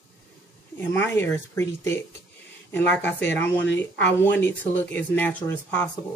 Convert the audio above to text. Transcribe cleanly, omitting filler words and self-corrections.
And my hair is pretty thick. And like I said, I want it to look as natural as possible.